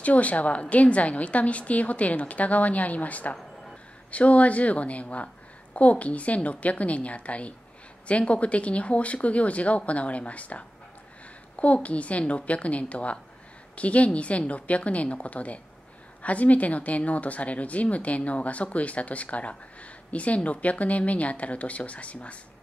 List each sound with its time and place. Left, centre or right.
0.0 s speech: left